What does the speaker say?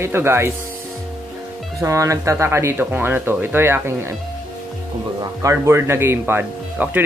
Ito guys, sa mga nagtataka dito kung ano to, ito ay aking kumbaga, cardboard na gamepad. Actually,